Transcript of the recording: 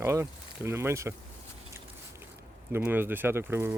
Але, тим не менше, думаю, з десяток.